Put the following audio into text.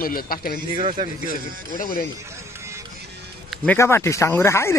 5টা মিনিট ওটা বলে নি। Makeup artist আঙ্গুরে high.